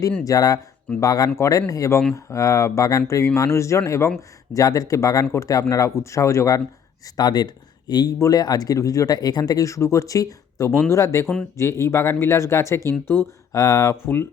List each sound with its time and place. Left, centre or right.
0.3 s speech: left
4.5 s speech: left
7.2 s speech: left
13.6 s speech: left
14.0 s speech: left